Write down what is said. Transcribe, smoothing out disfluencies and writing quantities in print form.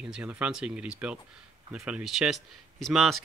You can see on the front, so you can get his belt on the front of his chest. His mask.